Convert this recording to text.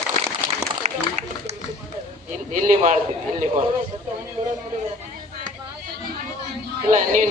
ಇಲ್ಲಿ ಮಾಡ್ತೀವಿ, ಇಲ್ಲಿ ಮಾಡ್ತೀವಿ. ಇಲ್ಲ, ನೀವು.